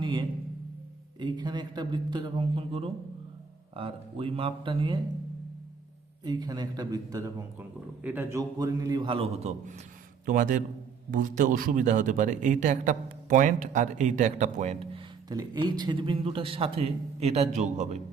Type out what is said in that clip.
নিয়ে এইখানে একটা বৃত্তচাপ অঙ্কন করো, আর ওই মাপটা নিয়ে এইখানে একটা বৃত্তচাপ অঙ্কন করো। এটা যোগ করে নিলেই ভালো হতো, তোমাদের বুঝতে অসুবিধা হতে পারে। এইটা একটা পয়েন্ট আর এইটা একটা পয়েন্ট, তাহলে এই ছেদবিন্দুটার সাথে এটা যোগ হবে।